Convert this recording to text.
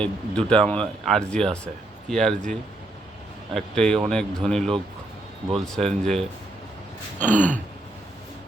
দুটা আমার আর্জি আছে। কি আর্জি? একটাই, অনেক ধনী লোক বলছেন যে।